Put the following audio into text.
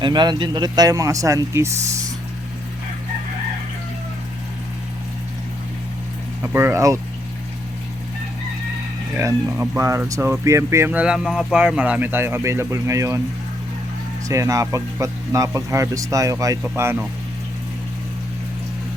And meron din ulit tayo mga Sunkist. Upper out. Ayan mga par. So PM PM na lang mga par. Marami tayong available ngayon. Kasi napag-harvest tayo kahit papano.